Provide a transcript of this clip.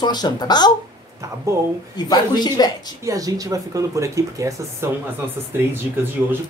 Estão achando, tá bom? Tá bom. E vai curtir Ivete. E a gente vai ficando por aqui, porque essas são as nossas três dicas de hoje.